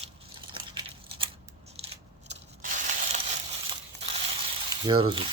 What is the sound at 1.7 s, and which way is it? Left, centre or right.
Scissors, centre.